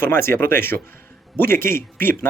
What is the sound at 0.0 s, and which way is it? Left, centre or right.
Speech, left.